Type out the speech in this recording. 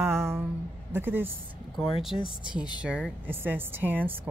Look at this gorgeous t-shirt. It says Tan